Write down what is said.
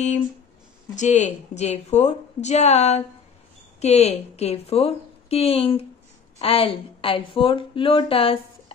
J, J for jug. K, K for king. L, L for lotus.